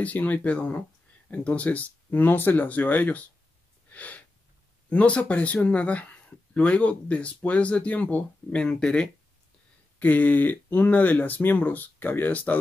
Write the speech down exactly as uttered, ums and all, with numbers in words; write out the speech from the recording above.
Sí, no hay pedo, ¿no? Entonces no se las dio a ellos. No se apareció nada. Luego, después de tiempo, me enteré que una de las miembros que había estado